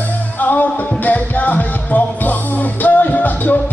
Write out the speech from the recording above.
អោទឹកភ្នែកណាឲ្យបងសងអើយបាក់ជោគ។